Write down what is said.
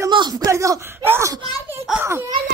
माफ कर दो।